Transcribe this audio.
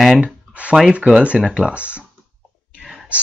and 5 girls in a class.